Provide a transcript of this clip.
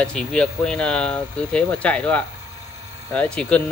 Chỉ việc coi là cứ thế mà chạy thôi ạ. Đấy, chỉ cần.